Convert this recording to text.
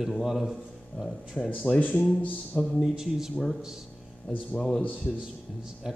Did a lot of translations of Nietzsche's works, as well as his